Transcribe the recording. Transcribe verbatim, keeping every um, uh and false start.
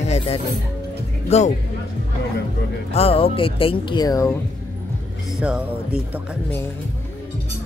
Ahead, honey. Go. No, ma'am, go ahead. Oh, okay. Thank you. So, dito kami.